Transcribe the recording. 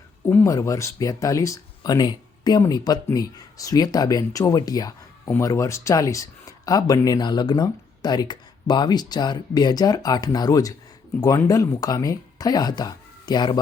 ઉંમર વર્ષ 42 અને તેમની પત્ની શ્વેતાબેન ચોવટિયા, ઉંમર વર્ષ 40. આ બંનેના લગ્ન તારીખ 22/4/2008ના રોજ ગોંડલ મુકામે થયા હતા. ત્યારબાદ.